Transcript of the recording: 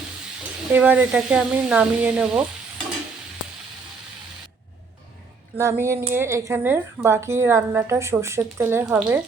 এবার এটাকে আমি নামিয়ে নেব। নামিয়ে নিয়ে এখানে বাকি রান্নাটা সর্ষের তেলে হবে।